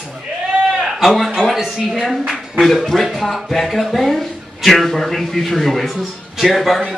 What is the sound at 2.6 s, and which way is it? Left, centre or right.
Speech, centre.